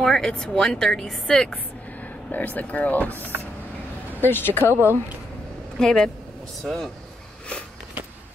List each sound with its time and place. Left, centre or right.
0.0 s speech: centre
2.3 s speech: left
4.2 s speech: left
5.8 s speech: centre